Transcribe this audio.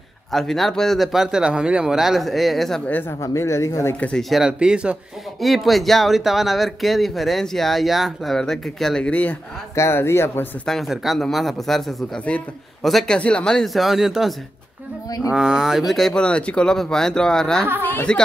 Al final, pues, de parte de la familia Morales, esa familia dijo de que se hiciera el piso. Y pues ya ahorita van a ver qué diferencia hay ya. La verdad que qué alegría. Cada día pues se están acercando más a pasarse a su casita. O sea que así la Malin se va a venir entonces. Ah, yo pensé que ahí por donde Chico López para adentro va a agarrar. Así que.